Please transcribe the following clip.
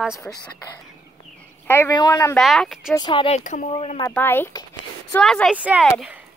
Pause for a sec. Hey everyone, I'm back. Just had to come over to my bike. So as I said,